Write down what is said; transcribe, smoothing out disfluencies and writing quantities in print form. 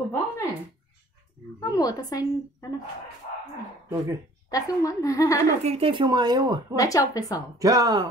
Bom, né? Amor, tá saindo. O quê? Tá filmando. Mas o que que tem que filmar eu? Dá tchau, pessoal. Tchau.